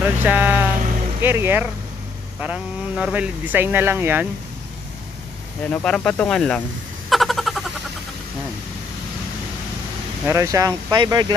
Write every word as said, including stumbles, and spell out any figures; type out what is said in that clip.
Meron siyang carrier. Parang normal design na lang yan. Ayan, o, parang patungan lang. Ayan. Meron siyang fiberglass.